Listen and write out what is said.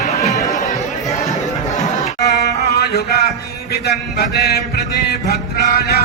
యుగ విదన్వతే ప్రతి భద్రాయ.